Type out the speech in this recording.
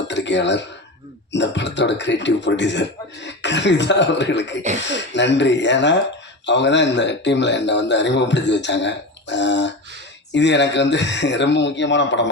பத்திரிகையாளர், இந்த படத்தோட கிரியேட்டிவ் ப்ரொடியூசர் கவிதா அவர்களுக்கு நன்றி. ஏன்னா அவங்க தான் இந்த டீமில் என்னை வந்து அறிமுகப்படுத்தி வச்சாங்க. இது எனக்கு வந்து ரொம்ப முக்கியமான படம்.